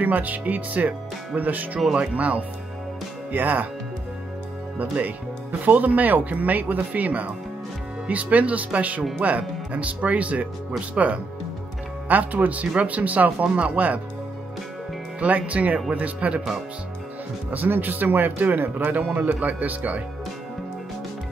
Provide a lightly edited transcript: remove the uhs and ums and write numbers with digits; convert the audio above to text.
Much eats it with a straw-like mouth. Yeah, lovely. Before the male can mate with a female, he spins a special web and sprays it with sperm. Afterwards, he rubs himself on that web, collecting it with his pedipalps. That's an interesting way of doing it, but I don't want to look like this guy.